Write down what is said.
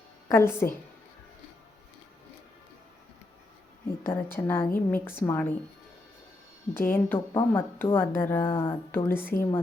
ಕಲಸಿ ಈ ಥರ ಚೆನ್ನಾಗಿ ಮಿಕ್ಸ್ ಮಾಡಿ. ಜೇನುತುಪ್ಪ ಮತ್ತು ಅದರ ತುಳಸಿ.